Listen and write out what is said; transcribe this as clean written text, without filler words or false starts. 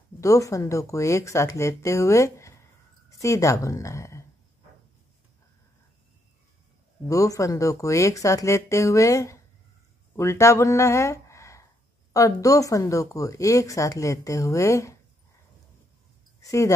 दो फंदों को एक साथ लेते हुए सीधा बुनना है। दो फंदों को एक साथ लेते हुए उल्टा बुनना है और दो फंदों को एक साथ लेते हुए सीधा।